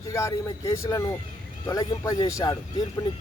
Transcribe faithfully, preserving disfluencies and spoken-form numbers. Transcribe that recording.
గారు ఈమె కేసులను తొలగింపజేశాడు. తీర్పుని.